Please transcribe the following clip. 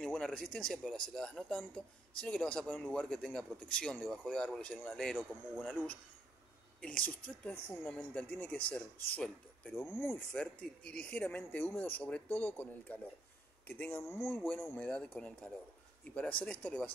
Buena resistencia, pero las heladas no tanto, sino que la vas a poner en un lugar que tenga protección debajo de árboles, en un alero con muy buena luz. El sustrato es fundamental, tiene que ser suelto, pero muy fértil y ligeramente húmedo, sobre todo con el calor, que tenga muy buena humedad con el calor. Y para hacer esto le vas